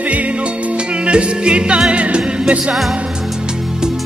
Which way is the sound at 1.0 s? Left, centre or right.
Centre.